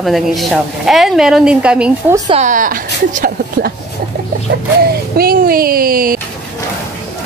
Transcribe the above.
Naging siya. And meron din kaming pusa. Charot lang. Ming Ming.